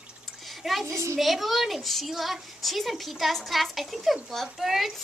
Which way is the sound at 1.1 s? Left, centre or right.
Centre.